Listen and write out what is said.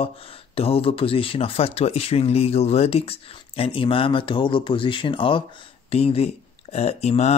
To hold the position of fatwa, issuing legal verdicts, and imama, to hold the position of being the imam.